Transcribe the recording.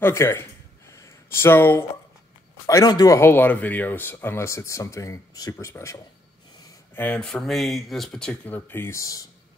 Okay, so I don't do a whole lot of videos unless it's something super special. And for me, this particular piece